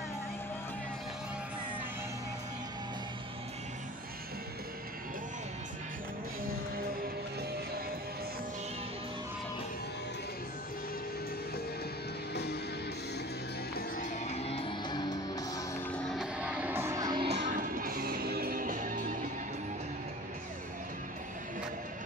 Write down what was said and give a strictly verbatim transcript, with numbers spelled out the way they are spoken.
(no speech)